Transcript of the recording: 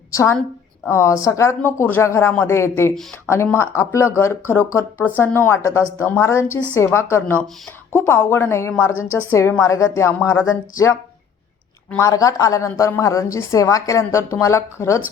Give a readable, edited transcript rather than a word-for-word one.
छान सकारात्मक ऊर्जा घरामध्ये येते आणि आपलं घर खरोखर प्रसन्न वाटत असतं. महाराजांची सेवा करणं खूप अवघड नाही. महाराजांच्या सेवेमार्गात या. महाराजांच्या मार्गात आल्यानंतर, महाराजांची सेवा केल्यानंतर तुम्हाला खरंच.